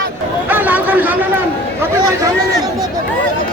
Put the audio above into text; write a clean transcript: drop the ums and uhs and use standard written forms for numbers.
লাল করে সামনে নেন, সামনে নেন।